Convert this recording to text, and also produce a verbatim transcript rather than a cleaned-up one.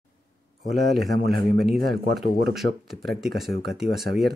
Hola, les damos la bienvenida al cuarto workshop de prácticas educativas abiertas.